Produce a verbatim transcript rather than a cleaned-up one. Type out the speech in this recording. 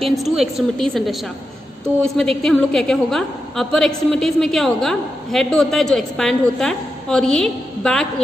Two extremities and shaft. तो इसमें देखते हैं हम लोग क्या क्या होगा। अपर एक्सट्रीमिटीज में क्या होगा, हेड होता है जो एक्सपैंड होता है और ये बैक।